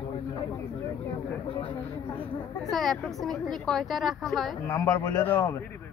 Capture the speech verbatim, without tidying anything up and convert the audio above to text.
Sir, approximately কয়টা রাখা হয়? নাম্বার বলে দেওয়া হবে।